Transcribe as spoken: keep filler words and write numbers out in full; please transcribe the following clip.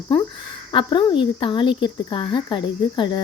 இருக்கும். அப்புறம் இது தாளிக்கிறதுக்காக கடுகு, கட.